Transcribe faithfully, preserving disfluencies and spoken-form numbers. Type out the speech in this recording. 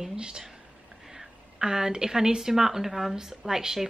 And if I need to do my underarms, like shave